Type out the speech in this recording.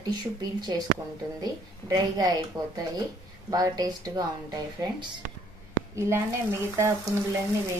Tissue peel చేసుకుంటుంది, డ్రైగా అయిపోతాయి, బాగా టేస్ట్గా ఉంటాయి ఫ్రెండ్స్. ఇలానే మిగతా పునుగులన్నీ.